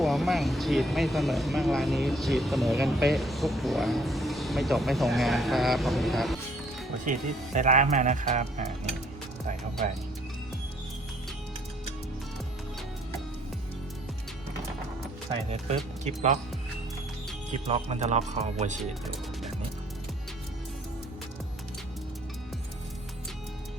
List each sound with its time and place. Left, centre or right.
0.0 s speech: centre
7.0 s speech: right
16.0 s speech: right
17.7 s speech: right